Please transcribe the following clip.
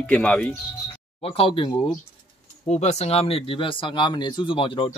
ကင်ပါပြီ။ဝက်ခေါက်ကင်ကိုဟိုဘက်15မိနစ်ဒီဘက်15မိနစ်စုစုပေါင်းကျွန်တော်